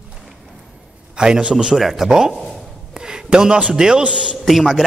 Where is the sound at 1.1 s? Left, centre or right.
Centre.